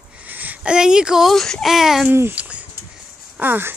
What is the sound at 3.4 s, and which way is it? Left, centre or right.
Speech, right.